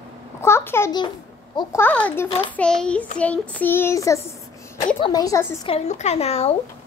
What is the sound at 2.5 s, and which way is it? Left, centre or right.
Speech, centre.